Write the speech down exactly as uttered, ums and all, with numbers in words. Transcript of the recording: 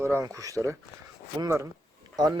Iran kuşları. Bunların anne